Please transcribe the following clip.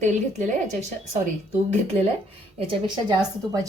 तेल घेतलेलं आहे, याच्यापेक्षा, सॉरी, तूप घेतलेलं आहे. याच्यापेक्षा जास्त तुपाची.